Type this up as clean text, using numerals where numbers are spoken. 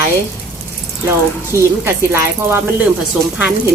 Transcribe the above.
แล้วขี้มันก็สิหลาย เพราะว่ามันเริ่มผสมพันธุ์เห็น